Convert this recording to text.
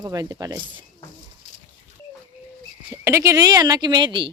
বাড়িতে পাঠাইছে। এটা কি রিয়া নাকি মেহেদি?